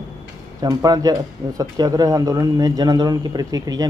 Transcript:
चंपारण सत्याग्रह आंदोलन में जन आंदोलन की प्रतिक्रिया।